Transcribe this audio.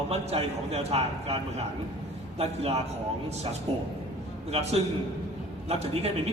มั่นใจของแนวทางการบริหารด้านกีฬาของสยามสปอร์ตนะครับซึ่ง นับจากนี้ก็เป็น